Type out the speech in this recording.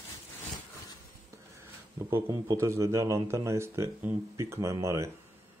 După cum puteți vedea, lanterna este un pic mai mare.